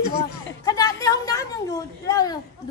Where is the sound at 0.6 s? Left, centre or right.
Centre.